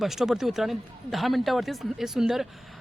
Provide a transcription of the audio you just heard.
बसस्टॉपवरती उतरा आणि 10 मिनटावरतीच हे सुंदर.